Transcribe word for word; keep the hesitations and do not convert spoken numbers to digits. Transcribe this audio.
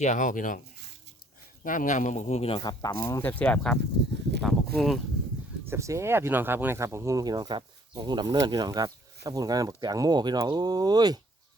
ที่ยเฮาพี่น้อง งามงามเมืองบักฮุงพี่น้องครับตำแซ่บๆครับ ตำบักฮุง แซ่บๆพี่น้องครับพวกนี้ครับบักฮุงพี่น้องครับบักฮุงดำเนินพี่น้องครับถ้าพูดกันบักแตงโมพี่น้องเอ้ย